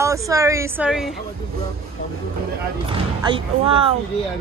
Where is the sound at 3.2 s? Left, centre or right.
Centre.